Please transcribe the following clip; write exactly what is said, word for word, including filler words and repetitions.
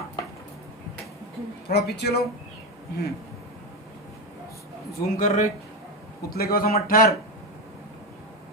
थोड़ा पीछे लो। हम्म जूम कर रहे पुतले के वैसा मत ठहर।